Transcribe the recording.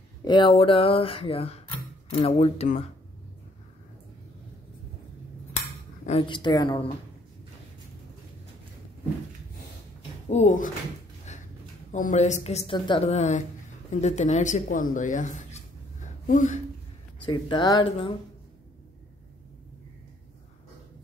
Y ahora ya, en la última. Aquí está ya normal. Hombre, es que esta tarda en detenerse cuando ya. Se tarda.